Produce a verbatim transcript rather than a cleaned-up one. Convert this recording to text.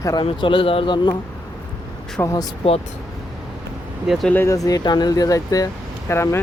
হেরামে চলে যাওয়ার জন্য সহজ পথ দিয়ে চলে যাচ্ছি, এই টানেল দিয়ে যাইতে হেরামে।